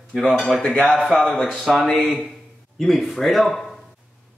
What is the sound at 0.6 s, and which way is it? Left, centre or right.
Speech, centre.